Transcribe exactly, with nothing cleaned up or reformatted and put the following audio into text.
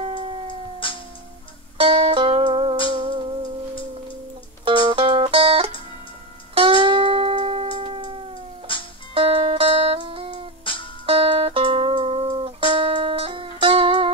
(no speech)